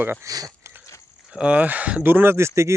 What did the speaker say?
बघा, दुरूनच दिसते की.